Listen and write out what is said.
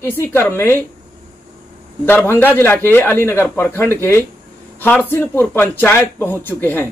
इसी क्रम में दरभंगा जिला के अलीनगर प्रखंड के हरसिंहपुर पंचायत पहुंच चुके हैं।